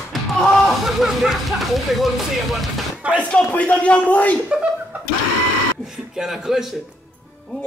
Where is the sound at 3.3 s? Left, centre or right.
Left.